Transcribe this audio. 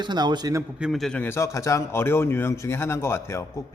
나올 수 있는 부피 문제 중에서 가장 어려운 유형 중에 하나인 것 같아요. 꼭.